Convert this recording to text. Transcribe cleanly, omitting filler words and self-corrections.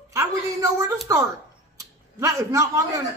I wouldn't even know where to start. That is not my limit.